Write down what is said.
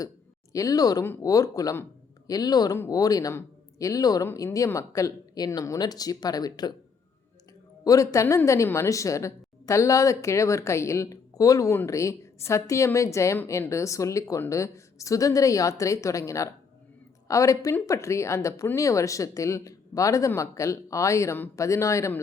எல்லோரும் ஓர் குலம், எல்லோரும் ஓரினம், எல்லோரும் இந்திய மக்கள் என்னும் உணர்ச்சி பரவிற்று. ஒரு தன்னந்தனி மனுஷர் தள்ளாத கிழவர் கையில் கோல் ஊன்றி சத்தியமே ஜெயம் என்று சொல்லிக்கொண்டு சுதந்திர யாத்திரை தொடங்கினார். அவரை பின்பற்றி அந்த புண்ணிய வருஷத்தில் பாரத மக்கள் 1000 10,000.